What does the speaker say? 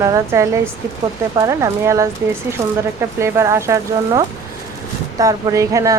আপনারা চাইলে স্কিপ করতে পারেন। আমি এলাচ দিয়েছি সুন্দর একটা ফ্লেভার আসার জন্য। তারপরে এখানে।